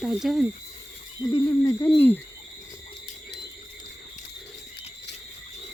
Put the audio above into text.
Dyan. Madilim na dyan eh.